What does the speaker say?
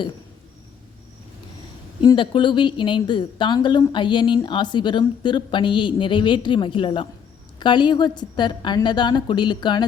இந்த குழுவில் இணைந்து தாங்களும் ஐயனின் ஆசிபெறும் திருப்பணியை நிறைவேற்றி மகிழலாம். கலியுக சித்தர் அன்னதான குடிலுக்கான.